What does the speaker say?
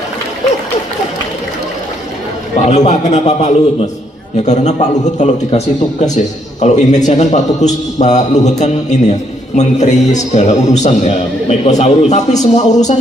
Pak Luhut. Kenapa Pak Luhut, Mas? Ya karena Pak Luhut kalau dikasih tugas ya, kalau image-nya kan Pak Luhut kan ini ya, menteri segala urusan ya. Mekosaurus. Tapi semua urusan.